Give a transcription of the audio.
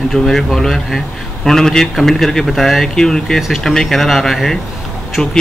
जो मेरे फॉलोअर हैं, उन्होंने मुझे एक कमेंट करके बताया है कि उनके सिस्टम में एक एरर आ रहा है जो कि।